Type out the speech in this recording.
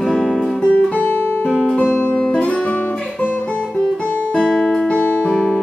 (no speech)